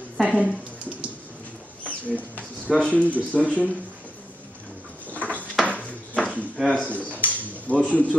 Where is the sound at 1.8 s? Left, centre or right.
Left.